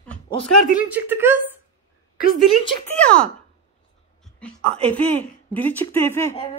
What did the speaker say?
Oscar dilin çıktı kız. Kız dilin çıktı ya. Aa, Efe. Dili çıktı Efe. Evet.